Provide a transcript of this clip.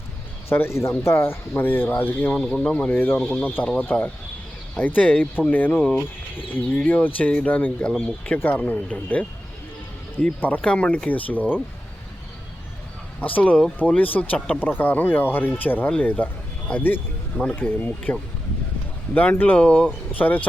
సరే, ఇదంతా మరి రాజకీయం అనుకుంటాం, మనం ఏదో అనుకుంటాం తర్వాత. అయితే ఇప్పుడు నేను ఈ వీడియో చేయడానికి గల ముఖ్య కారణం ఏంటంటే, ఈ పరకామణి కేసులో అసలు పోలీసులు చట్ట ప్రకారం వ్యవహరించారా లేదా, అది మనకి ముఖ్యం. దాంట్లో సరే.